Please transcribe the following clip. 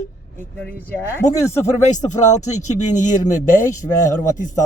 İlknur Yücel. Bugün 05.06.2025 ve Hırvatistan.